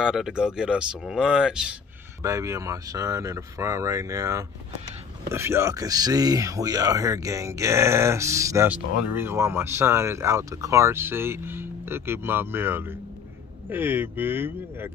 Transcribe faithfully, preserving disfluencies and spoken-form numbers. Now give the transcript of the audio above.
To go get us some lunch. Baby and my son in the front right now. If y'all can see, we out here getting gas. That's the only reason why my son is out the car seat. Look at my Melly. Hey, baby.